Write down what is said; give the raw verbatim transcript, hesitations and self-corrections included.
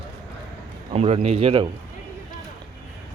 আমরা নিজেরাও।